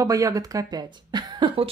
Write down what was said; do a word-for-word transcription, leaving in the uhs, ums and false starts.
Баба-ягодка опять. Вот.